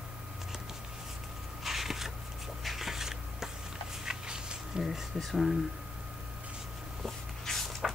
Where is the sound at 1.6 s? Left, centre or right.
Centre.